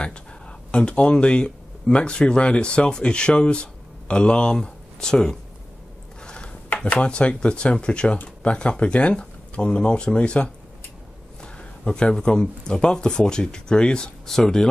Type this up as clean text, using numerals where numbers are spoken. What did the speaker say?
And on the MaxiRad itself, it shows alarm 2. If I take the temperature back up again on the multimeter, okay, we've gone above the 40 degrees, so the